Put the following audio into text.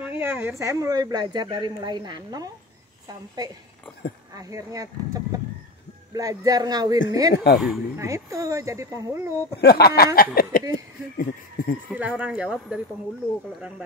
Iya, akhir saya mulai belajar dari mulai nanam sampai akhirnya cepet belajar ngawinin. Nah itu jadi penghulu pertama. Jadi istilah orang Jawa dari penghulu, kalau orang